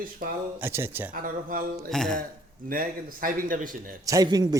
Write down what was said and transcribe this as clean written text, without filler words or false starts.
20 ফাল, আচ্ছা আচ্ছা, 18 ফাল নেয়, কিন্তু সাইপিংটা বেশি নেয়। সাইপিং।